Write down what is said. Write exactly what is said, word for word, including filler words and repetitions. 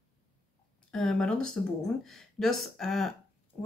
Uh, maar ondersteboven. Dus uh,